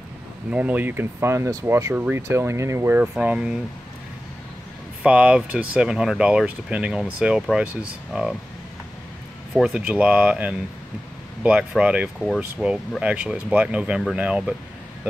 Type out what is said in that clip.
Normally you can find this washer retailing anywhere from $500 to $700 depending on the sale prices. 4th of July and Black Friday, of course. Well, actually it's Black November now, but